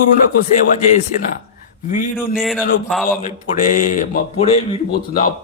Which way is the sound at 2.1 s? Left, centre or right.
Centre.